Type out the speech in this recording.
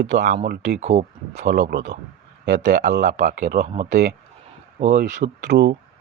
আমলটি খুব ফলপ্রদ। এতে আল্লাহ পাকের রহমতে ওই শত্রু।